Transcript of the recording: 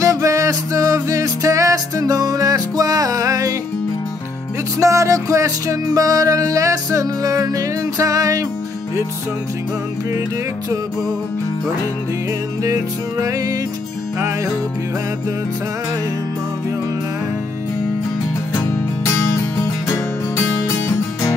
The best of this test and don't ask why. It's not a question but a lesson learned in time. It's something unpredictable, but in the end it's right. I hope you had the time of your life.